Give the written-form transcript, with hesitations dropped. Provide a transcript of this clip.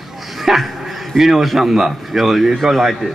You know something up. You go like this.